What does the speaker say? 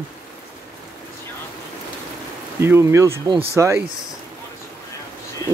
E os meus bonsais.